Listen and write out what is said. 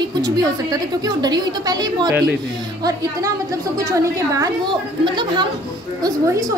कुछ भी हो सकता था, क्योंकि वो डरी हुई तो पहले ही बहुत थी। और इतना मतलब सब कुछ होने के बाद वो मतलब हम उस वही।